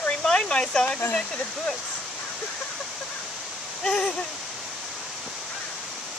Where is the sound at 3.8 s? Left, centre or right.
Centre.